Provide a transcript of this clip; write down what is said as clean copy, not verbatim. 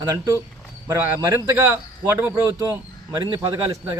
అని అంటూ మరి మరింతగా కూటమి ప్రభుత్వం మరిన్ని పథకాలు ఇస్తున్నారు.